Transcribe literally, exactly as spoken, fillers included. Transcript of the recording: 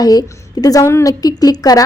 आहे, तिथे जाऊन नक्की क्लिक करा.